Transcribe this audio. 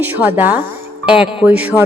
সদা একই।